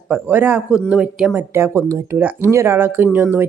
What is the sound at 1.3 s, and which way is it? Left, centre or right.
Speech, right.